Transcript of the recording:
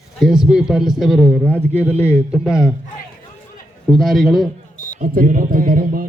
SB Patil ಸಾಹೇಬರು ರಾಜಕೀಯದಲ್ಲಿ ತುಂಬಾ ಉದಾರಿಗಳು. ಅಚ್ಚರಿ ಪಡ್ತಾ ಇದ್ದಾರೆ.